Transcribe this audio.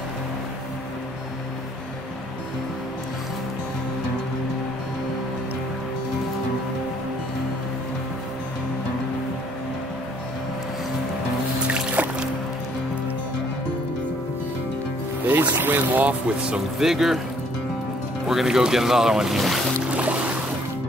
They swim off with some vigor. We're gonna go get another one here.